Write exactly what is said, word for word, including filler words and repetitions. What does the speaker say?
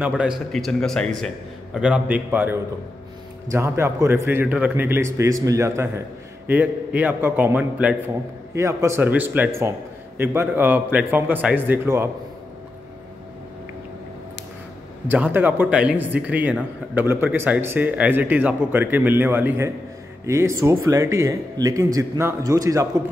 बड़ा इसका किचन का साइज़ है, अगर आप देख पा रहे हो तो। जहाँ पे आपको रेफ्रिजरेटर रखने के लिए स्पेस मिल जाता है। ये ये आपका कॉमन प्लेटफॉर्म, ये आपका सर्विस प्लेटफॉर्म। एक बार प्लेटफॉर्म का साइज़ देख लो आप। जहाँ तक आपको टाइलिंग्स दिख रही है ना, डेवलपर के साइड से as it is आपको करके मिलने वाली है। ये सो फ्लैट ही है, लेकिन जितना जो चीज़ आपको।